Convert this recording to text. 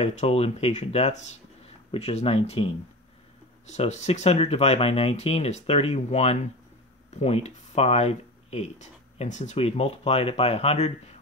The total inpatient deaths, which is 19. So 600 divided by 19 is 31.58. And since we had multiplied it by 100,